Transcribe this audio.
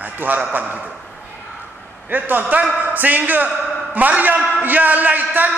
Itu harapan kita. Ya tuan-tuan, sehingga Maryam, ya laitani.